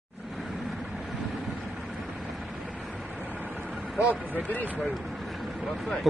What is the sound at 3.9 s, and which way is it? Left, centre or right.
Speech, right.